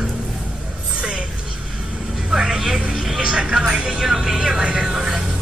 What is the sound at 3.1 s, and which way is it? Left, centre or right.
A man's voice, right.